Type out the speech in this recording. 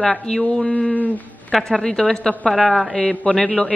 Y un cacharrito de estos para ponerlo.